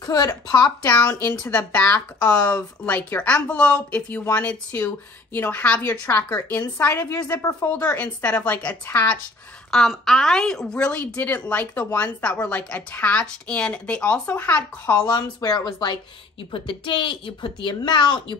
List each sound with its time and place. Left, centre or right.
0.0 s a woman's voice: left
1.4 s a woman's voice: centre
8.0 s a woman's voice: centre
9.7 s a woman's voice: centre
15.0 s a woman's voice: left
16.6 s a woman's voice: left